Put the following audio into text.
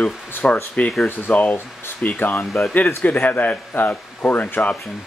As far as speakers, is all Speakon, but it is good to have that quarter-inch option.